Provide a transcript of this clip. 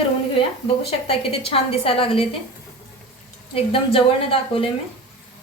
फिरवून घेऊया. बघू शकता किती छान दिसायला लागले ते. एकदम जवळनं दाखवले मी.